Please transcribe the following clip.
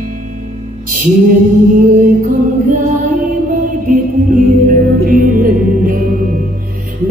Chuyện người con gái mới biết yêu, yêu lần đầu.